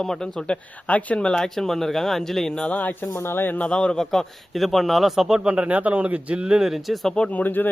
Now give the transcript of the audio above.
மாட்டேன்னு சொல்லிட்டு ஆக்ஷன் மேலே ஆக்ஷன் பண்ணிருக்காங்க அஞ்சலி. என்னதான் ஆக்ஷன் பண்ணாலும் என்னதான் ஒரு பக்கம் இது பண்ணாலும் சப்போர்ட் பண்ற நேரத்தில் உனக்கு ஜில்லுன்னு இருந்துச்சு. சப்போர்ட் முடிஞ்சதும்.